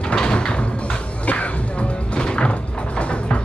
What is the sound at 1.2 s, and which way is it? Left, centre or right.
Music, left.